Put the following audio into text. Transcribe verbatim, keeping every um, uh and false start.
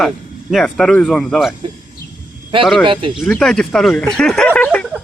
Не, вторую зону, давай. Вторую. Пятый, Пятый. Взлетайте вторую.